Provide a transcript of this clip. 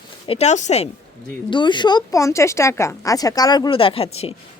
এটাও সেম। 250 টাকা। আচ্ছা, কালারগুলো দেখাচ্ছি।